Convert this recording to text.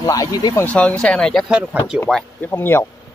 Lại chi tiết phần sơn cái xe này chắc hết được khoảng triệu bạc chứ không nhiều.